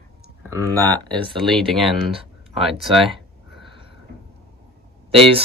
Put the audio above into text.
And that is the leading end, I'd say. These